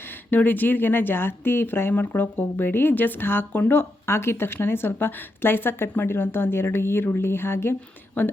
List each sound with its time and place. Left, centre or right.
0.3 s a woman's voice: left